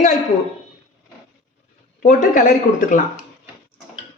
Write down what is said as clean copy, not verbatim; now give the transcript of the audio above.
தேங்காய் பூ போட்டு கிளறி கொடுத்துக்கலாம்.